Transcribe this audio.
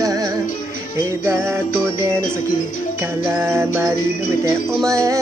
枝と根の先絡まり伸びてお前。